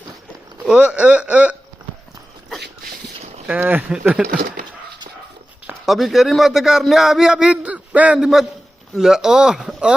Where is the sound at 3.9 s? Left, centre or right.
Centre.